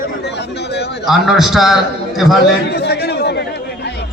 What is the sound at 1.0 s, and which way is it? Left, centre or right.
Music, centre.